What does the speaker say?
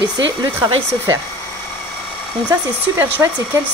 Laisser le travail se faire. Donc ça c'est super chouette, c'est quel